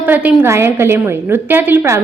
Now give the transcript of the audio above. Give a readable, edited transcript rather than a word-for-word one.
अप्रतिम गायन कलेमुळे नृत्यातील.